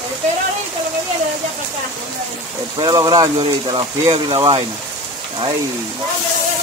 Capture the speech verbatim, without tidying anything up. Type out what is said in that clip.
Espera ahorita lo que viene de allá para acá. Espera lo grande ahorita, la fiebre y la vaina. Ay.